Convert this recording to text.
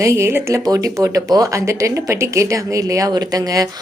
ஏலத்தில் போட்டி போட்டப்போ அந்த ட்ரெண்டை பற்றி கேட்டாங்க இல்லையா ஒருத்தங்க.